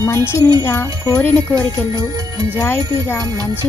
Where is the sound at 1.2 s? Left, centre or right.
Left.